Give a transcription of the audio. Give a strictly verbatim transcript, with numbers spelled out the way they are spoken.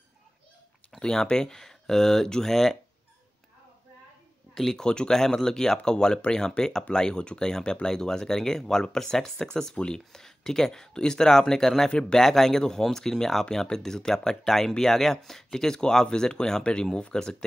तो यहाँ पे जो है क्लिक हो चुका है, मतलब कि आपका वॉलपेपर यहाँ पे अप्लाई हो चुका है। यहाँ पे अप्लाई दोबारा से करेंगे, wallpaper set successfully, ठीक है। तो इस तरह आपने करना है। फिर बैक आएंगे तो होम स्क्रीन में आप यहाँ पे देख सकते हैं आपका टाइम भी आ गया, ठीक है। इसको आप विजिट को यहाँ पे रिमूव कर सकते हैं।